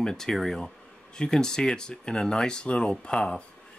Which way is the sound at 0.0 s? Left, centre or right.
Centre.